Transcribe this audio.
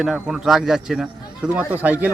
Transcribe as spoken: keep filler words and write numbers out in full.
না, কোনো ট্রাক যাচ্ছে না, শুধুমাত্র সাইকেল।